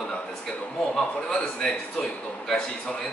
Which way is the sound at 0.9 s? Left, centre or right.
Centre.